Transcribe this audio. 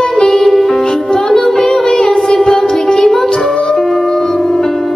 Je parle aux murs et à ces portraits qui m'entourent.